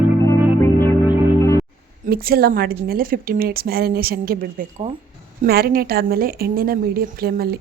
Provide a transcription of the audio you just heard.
Mix ಎಲ್ಲ ಮಾಡಿದ ಮೇಲೆ 50 ಮಿನಿಟ್ಸ್ ಮ್ಯಾರಿನೇಷನ್ಗೆ ಬಿಡಬೇಕು. ಮ್ಯಾರಿನೇಟ್ ಆದಮೇಲೆ ಎಣ್ಣೆನ ಮೀಡಿಯಮ್ ಫ್ಲೇಮಲ್ಲಿ.